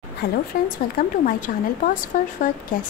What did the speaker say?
Hello friends, welcome to my channel Pause for Food. कैसे